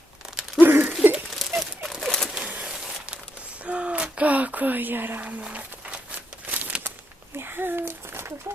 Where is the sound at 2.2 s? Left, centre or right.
Centre; by 6.9 s right.